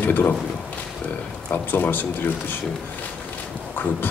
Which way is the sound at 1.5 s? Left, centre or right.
Left.